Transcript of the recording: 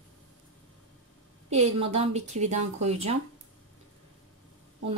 Bir elmadan bir kividen koyacağım.